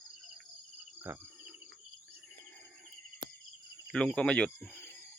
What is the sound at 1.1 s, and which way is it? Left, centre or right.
Cricket, right.